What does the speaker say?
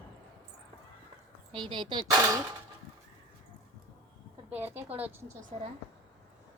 ఐదైతే వచ్చాయి. ఇక్కడ బీరకాయ కూడా వచ్చింది చూసారా.